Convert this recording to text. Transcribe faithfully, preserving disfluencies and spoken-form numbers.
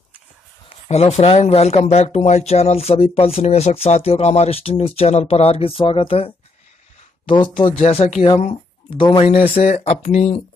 Hello friend, welcome back to my channel. सभी pulse निवेशक साथियों का हमारे न्यूज़ चैनल पर हार्दिक स्वागत है। दोस्तों, जैसा कि हम दो महीने से अपनी।